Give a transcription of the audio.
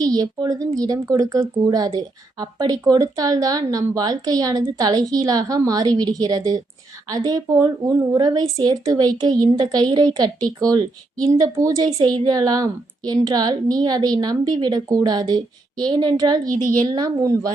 எப்பொழுதும் இடம் கொடுக்க கூடாது. அப்படி கொடுத்தால்தான் நம் வாழ்க்கையானது தலைகீழாக மாறிவிடுகிறது. அதேபோல் உன் உறவை சேர்த்து வைக்க இந்த கயிறை கட்டிக்கொள், இந்த பூஜை செய்யலாம் என்றால் நீ அதை நம்பி விடக்கூடாது. ஏனென்றால் இது எல்லாம் உன்.